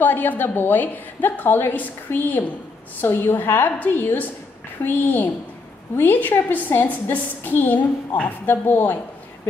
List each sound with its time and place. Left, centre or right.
0.0 s a woman's voice: left